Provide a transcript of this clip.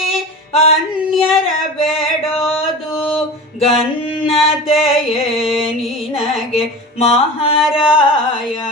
ಅನ್ಯರ ಬೇಡೋದು ಗನ್ನತೆಯೇ ನಿನಗೆ ಮಹಾರಾಯ.